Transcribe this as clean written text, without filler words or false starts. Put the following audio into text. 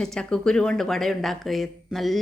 ചക്കക്കുരു കൊണ്ട് വടയുണ്ടാക്കുക നല്ല.